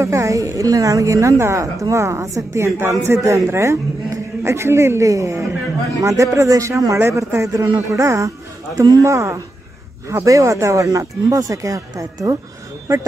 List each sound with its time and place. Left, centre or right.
0.0 s a woman's voice: right
8.7 s speech: right
9.0 s a woman's voice: right